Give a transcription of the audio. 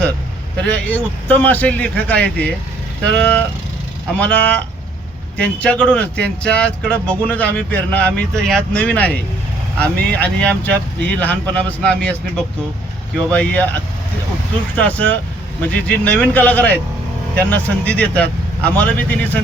तर हे उत्तम असे लेखक आहे ते. तर आम्हाला त्यांच्याकडूनच, त्यांच्याकडं बघूनच आम्ही प्रेरणा. आम्ही तर ह्यात नवीन आहे आम्ही आणि आमच्या ही लहानपणापासून आम्ही यासनी बघतो की बाबा ही उत्कृष्ट असं म्हणजे जे नवीन कलाकार आहेत त्यांना संधी देतात. आम्हाला बी त्यांनी संधी.